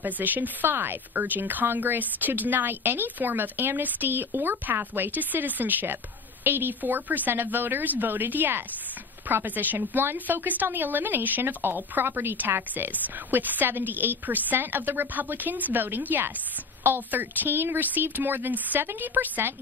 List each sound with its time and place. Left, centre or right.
0.0 s speech: right
10.1 s speech: right